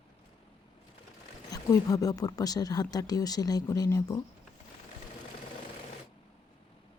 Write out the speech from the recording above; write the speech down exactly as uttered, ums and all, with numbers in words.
একইভাবে অপর পাশের হাতাটিও সেলাই করে নেব।